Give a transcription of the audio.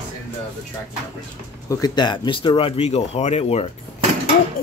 The tracking numbers. Look at that. Mr. Rodrigo hard at work.